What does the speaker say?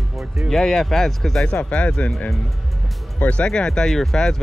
Before too. Yeah, Faz, because I saw Faz and for a second I thought you were Faz.